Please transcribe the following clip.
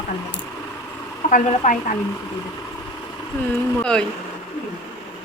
সকালবেলা পায়ে কালি মিশে দিয়ে। ওই।